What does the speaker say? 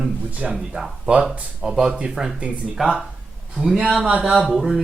무지합니다. But about different things니까 분야마다 모르는.